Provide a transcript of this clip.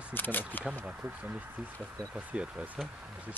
Dann auf die Kamera guckst und nicht siehst, was da passiert, weißt du? Das ist